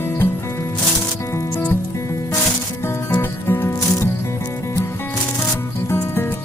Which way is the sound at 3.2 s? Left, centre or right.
Left.